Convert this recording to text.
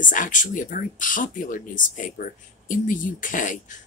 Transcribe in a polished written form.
Is actually a very popular newspaper in the UK.